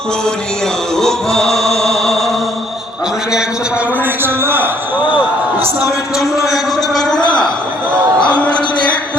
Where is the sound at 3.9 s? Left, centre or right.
Right.